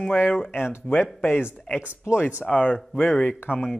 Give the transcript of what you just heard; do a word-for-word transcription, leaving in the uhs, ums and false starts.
And web-based exploits are very common.